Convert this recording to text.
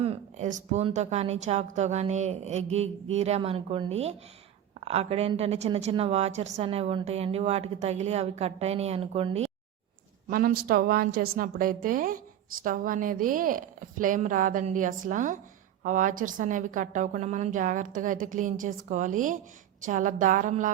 స్పూన్తో కానీ చాకుతో కానీ గీరామనుకోండి, అక్కడ ఏంటంటే చిన్న చిన్న వాచర్స్ అనేవి ఉంటాయండి. వాటికి తగిలి అవి కట్ అయినాయి అనుకోండి, మనం స్టవ్ ఆన్ చేసినప్పుడైతే స్టవ్ అనేది ఫ్లేమ్ రాదండి అసలు. ఆ వాచర్స్ అనేవి కట్ అవ్వకుండా మనం జాగ్రత్తగా అయితే క్లీన్ చేసుకోవాలి. చాలా దారంలా.